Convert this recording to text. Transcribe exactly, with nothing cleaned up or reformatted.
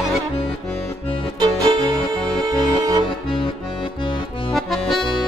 (no speech)